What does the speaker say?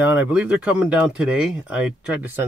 Down. I believe they're coming down today. I tried to send